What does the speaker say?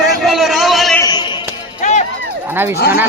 రావాలి. అన్న విష్ణు.